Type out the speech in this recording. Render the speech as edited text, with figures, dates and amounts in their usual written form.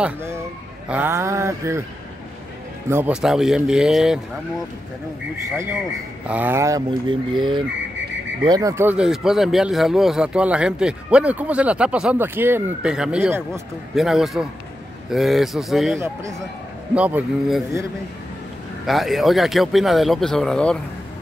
Ah, que... No, pues está bien, bien. Vamos, tenemos muchos años. Ah, muy bien, bien. Bueno, entonces después de enviarle saludos a toda la gente. Bueno, ¿y cómo se la está pasando aquí en Penjamillo? Bien a gusto. Bien a gusto. Eso sí. La prisa. No, pues. De irme. Ah, oiga, ¿qué opina de López Obrador?